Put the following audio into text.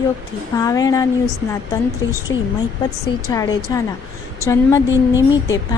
સહયોગથી ભાવેણા ન્યૂઝના તંત્રી શ્રી મહિપતસિંહ જાડેજાના જન્મદિન નિમિત્તે.